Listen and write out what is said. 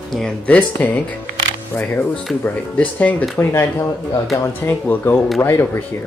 And this tank right here, it was too bright. This tank, the 29 gallon tank, will go right over here.